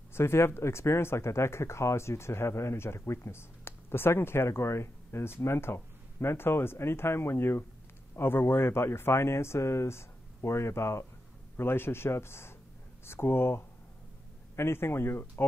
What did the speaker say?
So if you have experience like that, that could cause you to have an energetic weakness. The second category is mental. Mental is any time when you over worry about your finances, worry about relationships, school, anything when you